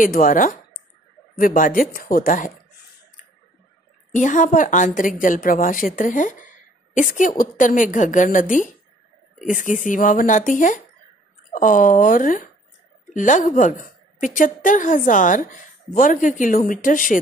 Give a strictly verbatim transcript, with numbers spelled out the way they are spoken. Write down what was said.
के द्वारा विभाजित होता है। यहाँ पर आंतरिक जल प्रवाह क्षेत्र है। इसके उत्तर में घग्गर नदी इसकी सीमा बनाती है और लगभग पिचहत्तर हजार वर्ग किलोमीटर क्षेत्र।